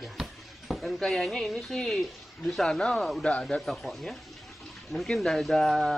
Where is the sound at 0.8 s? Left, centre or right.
Centre.